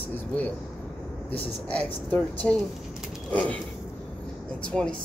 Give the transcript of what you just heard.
As well. This is Acts 13 and 20.